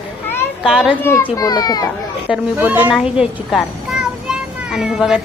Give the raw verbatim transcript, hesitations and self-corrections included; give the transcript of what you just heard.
कारच घ्यायची बोलत होता, तर मी बोलले नाही घ्यायची कार. आणि हे बघा.